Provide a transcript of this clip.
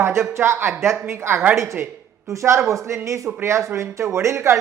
भाजपच्या आध्यात्मिक आघाडीचे तुषार भोसलेंनी सुप्रिया सुळेंचे वडील काढले.